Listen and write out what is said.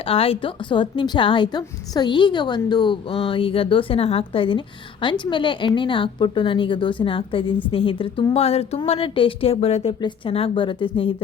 ಆಯಿತು. ಸೊ 10 ನಿಮಿಷ ಆಯಿತು. ಸೊ ಈಗ ದೋಸೆನ ಹಾಕ್ತಾಯಿದ್ದೀನಿ. ಹಂಚ್ ಮೇಲೆ ಎಣ್ಣೆನ ಹಾಕ್ಬಿಟ್ಟು ನಾನೀಗ ದೋಸೆನ ಹಾಕ್ತಾಯಿದ್ದೀನಿ ಸ್ನೇಹಿತರೆ. ತುಂಬ ಅಂದರೆ ತುಂಬಾ ಟೇಸ್ಟಿಯಾಗಿ ಬರುತ್ತೆ, ಪ್ಲಸ್ ಚೆನ್ನಾಗಿ ಬರುತ್ತೆ ಸ್ನೇಹಿತರೆ.